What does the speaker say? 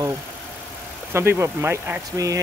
Some people might ask me,